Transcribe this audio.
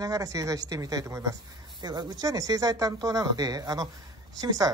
ながら製材してみたいと思います。で、うちはね、製材担当なので、清水さん。